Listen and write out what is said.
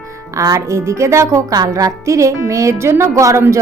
আর এদিকে দেখো কাল রাত্রিরে মেয়ের জন্য গরম জল।